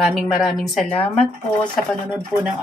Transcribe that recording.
Maraming maraming salamat po sa panonood po ng